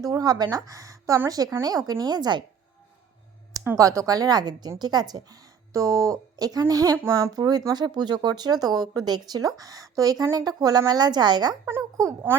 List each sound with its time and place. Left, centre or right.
0.0 s a sound: right
0.5 s a woman's voice: right
3.8 s a woman's voice: right
11.6 s a woman's voice: right